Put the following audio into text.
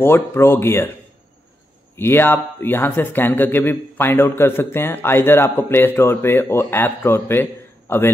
Boat pro gear, ये आप यहाँ से स्कैन करके भी फाइंड आउट कर सकते हैं। आइदर आपको प्ले स्टोर पे और ऐप स्टोर पे अवेलेबल।